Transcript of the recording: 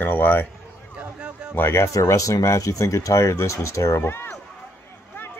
Gonna lie. Like, after a wrestling match, you think you're tired. This was terrible.